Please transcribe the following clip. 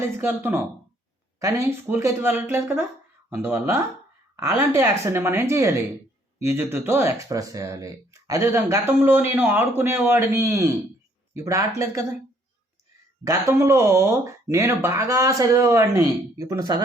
కాలేజీకి వెళ్తున్నావు కానీ స్కూల్కి అయితే వెళ్ళట్లేదు కదా. అందువల్ల అలాంటి యాక్షన్ని మనం ఏం చేయాలి? యూజ్డ్ టుతో ఎక్స్ప్రెస్ చేయాలి. అదేవిధంగా గతంలో నేను ఆడుకునేవాడిని, ఇప్పుడు ఆడట్లేదు కదా. గతంలో నేను బాగా చదివేవాడిని, ఇప్పుడు.